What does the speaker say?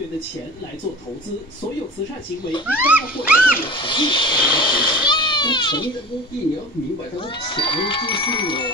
的钱来做投资，所有慈善行为应该要获得会员同意才能执行。那成立的目的你要明白，它是强制性哦。